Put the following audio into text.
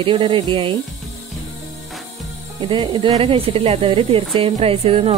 ഇവിടെ റെഡിയായി. ഇത് ഇതുവരെ കഴിച്ചിട്ടില്ലാത്തവർ തീർച്ചയായും ട്രൈ ചെയ്ത് നോക്കണം.